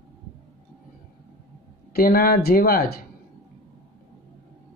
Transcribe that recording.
તેના જેવા જ.